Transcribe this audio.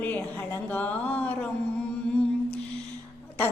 அலங்காரம்.